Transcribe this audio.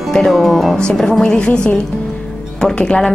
Pero siempre fue muy difícil porque claramente.